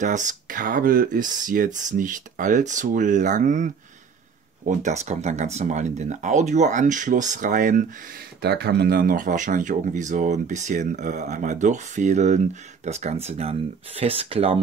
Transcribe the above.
Das Kabel ist jetzt nicht allzu lang. Und das kommt dann ganz normal in den Audioanschluss rein. Da kann man dann noch wahrscheinlich irgendwie so ein bisschen einmal durchfädeln, das Ganze dann festklammern.